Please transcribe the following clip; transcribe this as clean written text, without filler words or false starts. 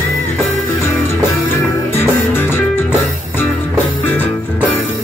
(no speech)